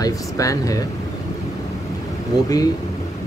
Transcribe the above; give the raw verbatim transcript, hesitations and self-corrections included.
Life span है वो भी।